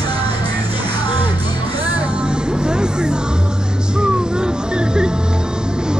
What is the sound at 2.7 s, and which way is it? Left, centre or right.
Music, right.